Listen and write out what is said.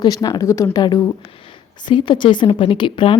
కృష్ణ అడుగుతుంటాడు. సీత చేసిన పనికి ప్రాణ.